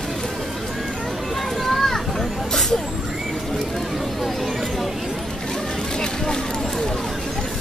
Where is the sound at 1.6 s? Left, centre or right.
Centre.